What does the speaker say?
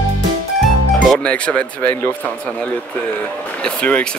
Morten er ikke så vant til at være i en lufthavn, så han er lidt. Jeg flyver ikke så.